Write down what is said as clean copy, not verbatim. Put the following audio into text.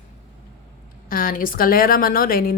An eskalera man, no, dai